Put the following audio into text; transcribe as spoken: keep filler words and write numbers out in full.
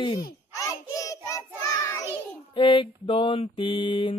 तीन. एक दोन तीन.